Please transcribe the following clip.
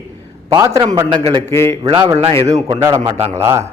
பாத்திரம் பண்டங்களுக்கு விழாவெல்லாம் எதுவும் கொண்டாட மாட்டாங்களா?